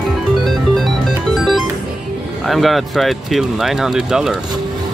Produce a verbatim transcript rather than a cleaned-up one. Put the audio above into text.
I'm gonna try till nine hundred dollars.